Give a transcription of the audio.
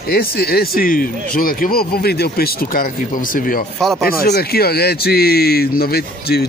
Esse jogo aqui, eu vou vender o peixe do cara aqui pra você ver, ó. Esse Fala pra nós. jogo aqui, ó, é de